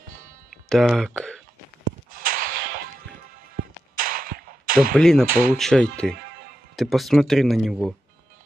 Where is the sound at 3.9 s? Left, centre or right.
Right.